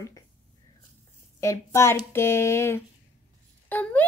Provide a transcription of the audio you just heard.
El parque.